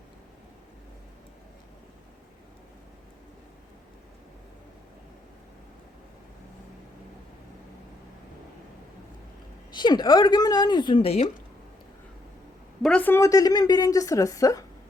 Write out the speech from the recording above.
Şimdi örgümün ön yüzündeyim. Burası modelimin birinci sırası.